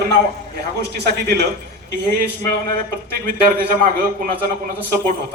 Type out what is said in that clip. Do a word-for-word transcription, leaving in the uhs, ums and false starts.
नाव ह्या गोष्टीसाठी दिलं की हे यश मिळवणाऱ्या प्रत्येक विद्यार्थ्याच्या मागं कुणाचा ना कुणाचा सपोर्ट होता.